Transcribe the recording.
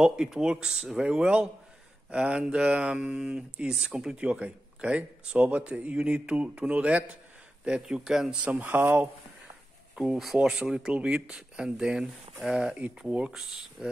It works very well and is completely okay. Okay, so but you need to know that you can somehow to force a little bit and then it works.